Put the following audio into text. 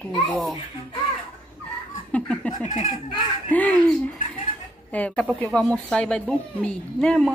Tudo, ó. É, daqui a pouco eu vou almoçar e vai dormir, né, mãe?